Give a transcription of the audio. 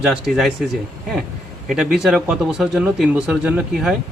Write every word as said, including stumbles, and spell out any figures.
Justice, ICJ. হ্যাঁ, এটা বিচারক কত বছরের জন্য? তিন বছরের জন্য কি হয়?